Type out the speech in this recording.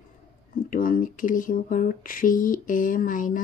এইটো আমি কি লিখিব পাৰোঁ? Three a minus.